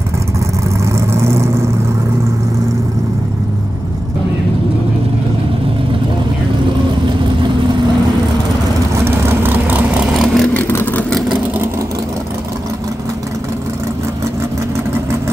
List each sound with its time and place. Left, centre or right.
0.9 s vehicle: right
9.0 s vehicle: right
10.1 s vehicle: centre
10.7 s vehicle: left
11.1 s vehicle: centre